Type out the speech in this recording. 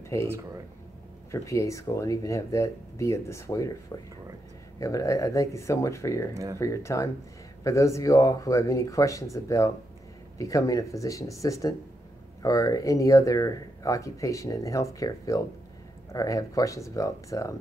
Pay for PA school and even have that be a dissuader for you. Correct. Yeah, but I thank you so much for your time. For those of you all who have any questions about becoming a physician assistant or any other occupation in the healthcare field, or have questions about